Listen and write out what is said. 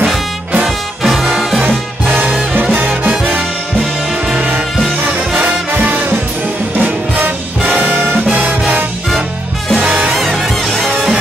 (no speech)